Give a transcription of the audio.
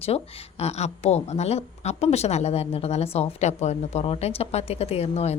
അപ്പവും നല്ല അപ്പം പക്ഷെ നല്ലതായിരുന്നു കേട്ടോ. നല്ല സോഫ്റ്റ് അപ്പമായിരുന്നു. പൊറോട്ടയും ചപ്പാത്തിയൊക്കെ തീർന്നു പോയെന്ന്.